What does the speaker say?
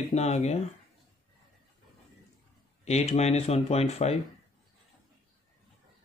कितना आ गया, 8 माइनस 1.5।